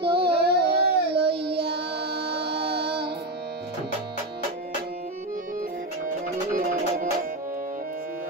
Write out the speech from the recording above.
লইয়া।